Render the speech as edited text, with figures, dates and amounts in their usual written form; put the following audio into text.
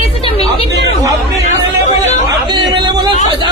আপনি এমএলএ বলে।